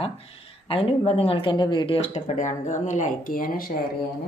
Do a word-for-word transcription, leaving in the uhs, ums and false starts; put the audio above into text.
അതിന് മുമ്പ് നിങ്ങൾക്ക് എന്റെ വീഡിയോ ഇഷ്ടപ്പെടുകയാണെങ്കിൽ ഒന്ന് ലൈക്ക് ചെയ്യാനും ഷെയർ ചെയ്യാനും.